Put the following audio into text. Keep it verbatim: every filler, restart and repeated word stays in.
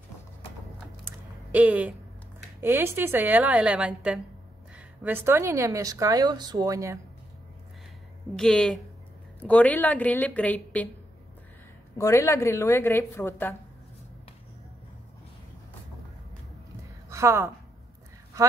E. Eestis ei ela elevante. W Estonii nie mieszkają słonie. G. Gorilla grillib greipi. Gorilla grilluje grejpfruta. H.